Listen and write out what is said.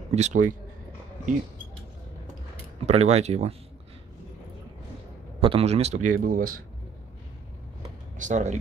дисплей и проливаете его по тому же месту, где и был у вас старый.